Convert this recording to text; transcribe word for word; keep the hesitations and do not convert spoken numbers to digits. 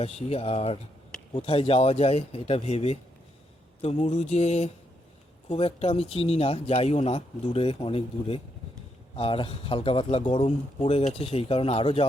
আসি আর কোথায় যাওয়া যায় এটা ভেবে। তো মুরুজে খুব একটা আমি চিনি না, যাইও না, দূরে, অনেক দূরে। আর হালকা পাতলা গরম পড়ে গেছে, সেই কারণে আরও যাওয়া।